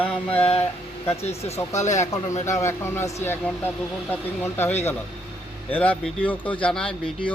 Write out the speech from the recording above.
কাছে এসে সকালে, এখনও ম্যাডাম এখন আসছি 1 ঘন্টা 2 ঘন্টা 3 ঘন্টা হয়ে গেল। এরা বিডিওকেও জানায়, বিডিও।